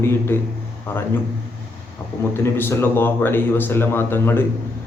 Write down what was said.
പറഞ്ഞു. അപ്പോൾ മുത്തുനബി സല്ലല്ലാഹു അലൈഹി വസല്ലമ തങ്ങൾ